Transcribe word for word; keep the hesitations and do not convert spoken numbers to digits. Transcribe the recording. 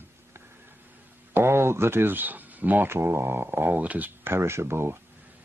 All that is mortal or all that is perishable.